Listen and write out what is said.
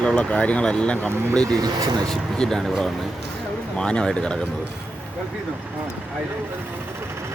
ഉള്ള കാര്യങ്ങളെല്ലാം കംപ്ലീറ്റ് ഇടിച്ച് നശിപ്പിച്ചിട്ടാണ് ഇവിടെ വന്ന് മാനമായിട്ട് കിടക്കുന്നത്.